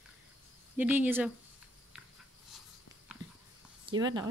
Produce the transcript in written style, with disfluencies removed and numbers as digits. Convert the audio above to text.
Như điên vậy sao? Chịu hết nổi.